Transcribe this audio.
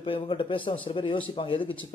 இவங்கள்ட்ட பேச சில பேர் யோசிப்பாங்க, எதுக்கு.